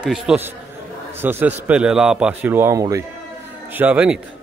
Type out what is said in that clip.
Hristos să se spele la apa Siloamului. Și a venit.